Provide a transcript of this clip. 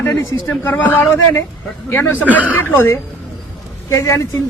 માટેની સિસ્ટમ કરવા વાળો છે ને, એનો સમાજ કેટલો છે કે જેની ચિંતા.